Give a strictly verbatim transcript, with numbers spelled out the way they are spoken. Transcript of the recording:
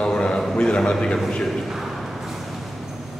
Obra muy dramática, por cierto.